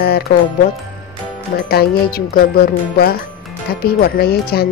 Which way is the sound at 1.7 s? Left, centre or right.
Left.